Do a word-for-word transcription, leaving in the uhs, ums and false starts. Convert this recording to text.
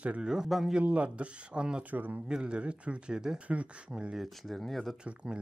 Gösteriliyor. Ben yıllardır anlatıyorum. Birileri Türkiye'de Türk milliyetçilerini ya da Türk